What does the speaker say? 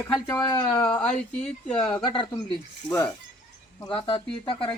खालच्या आळीची गटार तुंबली. बर. मग आता ती तक्रार.